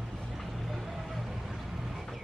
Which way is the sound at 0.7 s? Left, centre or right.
Centre.